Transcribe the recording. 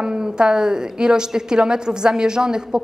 Ta ilość tych kilometrów zamierzonych.